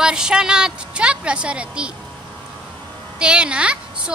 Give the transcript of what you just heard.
स्पर्शनात् च प्रसरति। तेन।